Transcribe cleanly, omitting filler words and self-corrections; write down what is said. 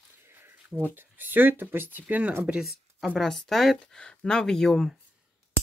Вот, все это постепенно обрастает навьем.